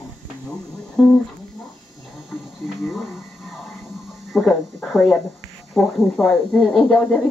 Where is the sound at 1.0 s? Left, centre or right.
Centre.